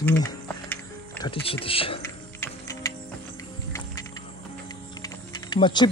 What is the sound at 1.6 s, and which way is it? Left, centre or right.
Speech, centre.